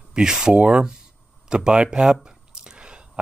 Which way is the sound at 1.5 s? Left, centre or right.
Centre.